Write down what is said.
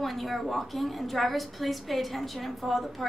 When you are walking, and drivers, please pay attention and follow the park.